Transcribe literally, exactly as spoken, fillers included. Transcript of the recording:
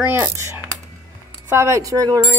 Wrench, five eighths regular wrench.